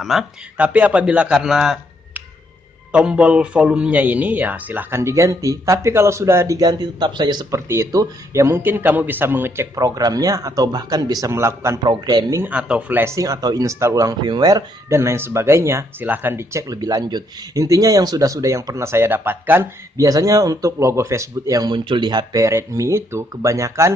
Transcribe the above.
Tapi apabila karena tombol volumenya ini ya silahkan diganti. Tapi kalau sudah diganti tetap saja seperti itu, ya mungkin kamu bisa mengecek programnya atau bahkan bisa melakukan programming atau flashing atau install ulang firmware dan lain sebagainya. Silahkan dicek lebih lanjut. Intinya yang sudah-sudah yang pernah saya dapatkan, biasanya untuk logo Facebook yang muncul di HP Redmi itu kebanyakan.